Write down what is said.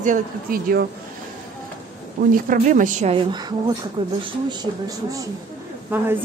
Сделать тут видео. У них проблема с чаем. Вот какой большущий, большущий магазин.